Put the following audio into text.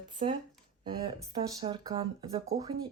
Це старший аркан закохані.